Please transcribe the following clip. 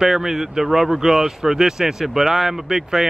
Spare me the rubber gloves for this instant, but I am a big fan.